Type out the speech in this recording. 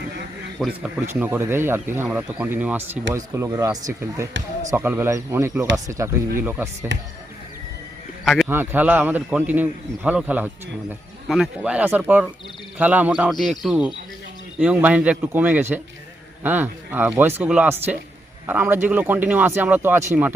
পরিষ্কার পরিচ্ছন্ন করে দেয় আর কি। আমরা তো কন্টিনিউ আসছি, বয়স্ক লোকেরা আসছে খেলতে, সকালবেলায় অনেক লোক আসছে, চাকরিজীবী লোক আসছে। আগে। হ্যাঁ, খেলা আমাদের কন্টিনিউ ভালো খেলা হচ্ছে আমাদের। মানে মোবাইল আসার পর খেলা মোটামুটি একটু ইয়ং বাহিনীটা একটু কমে গেছে। হ্যাঁ, আর বয়স্কগুলো আসছে, আর আমরা যেগুলো কন্টিনিউ আসি আমরা তো আছি মাঠে।